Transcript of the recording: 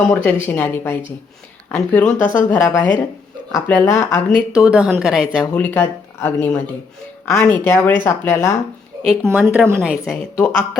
समोरच्या दिशेने आली पाहिजे. आणि फिरून तसंच घराबाहेर आपल्याला अग्नीत तो दहन करायचा आहे, होलिका अग्नीमध्ये. आणि त्यावेळेस आपल्याला एक मंत्र म्हणायचा आहे, तो 11.